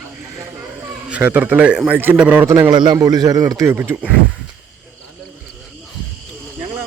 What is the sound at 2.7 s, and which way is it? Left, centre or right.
Speech, right.